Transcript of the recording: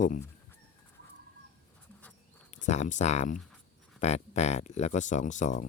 ผม 33 88 แล้วก็ 22